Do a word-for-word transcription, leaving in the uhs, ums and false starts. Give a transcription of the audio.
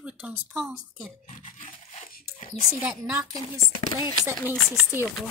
With those paws, look at it. You see that knock in his legs? That means he's still growing.